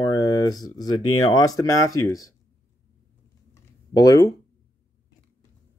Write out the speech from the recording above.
Morris, Zadina, Auston Matthews. Blue.